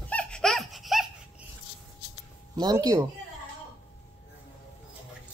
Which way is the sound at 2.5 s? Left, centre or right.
Centre.